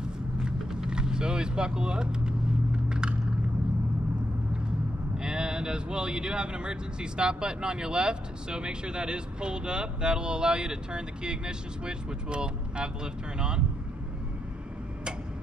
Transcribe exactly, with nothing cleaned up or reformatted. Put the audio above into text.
So always buckle up. And as well, you do have an emergency stop button on your left, so make sure that is pulled up. That'll allow you to turn the key ignition switch, which will have the lift turn on.